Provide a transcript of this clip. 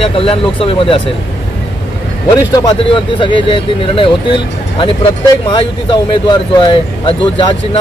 या कल्याण लोकसभेमध्ये असेल. वरिष्ठ पातळीवरती सगळे जे ते निर्णय होतील आणि प्रत्येक महायुतीचा उमेदवार जो आहे, जो ज्या चिन्हा.